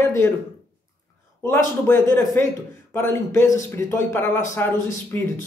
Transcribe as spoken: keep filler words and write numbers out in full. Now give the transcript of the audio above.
Boiadeiro. O laço do boiadeiro é feito para a limpeza espiritual e para laçar os espíritos.